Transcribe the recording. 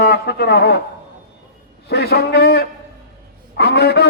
সূচনা হোক। সেই সঙ্গে আমরা এটাও